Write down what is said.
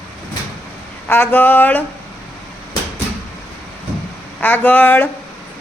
આગળ, આગળ.